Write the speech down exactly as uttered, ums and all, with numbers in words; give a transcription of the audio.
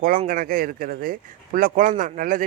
குளம் கணக்காக இருக்கிறது. ஃபுல்லாக குளம் தான். நல்ல.